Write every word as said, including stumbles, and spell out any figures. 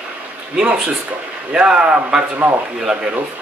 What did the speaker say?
Mimo wszystko, ja bardzo mało piję lagerów.